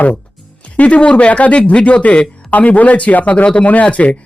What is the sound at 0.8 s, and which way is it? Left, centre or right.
Speech, left.